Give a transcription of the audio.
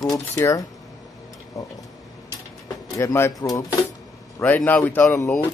Probes here. Uh-oh. Get my probes. Right now, without a load,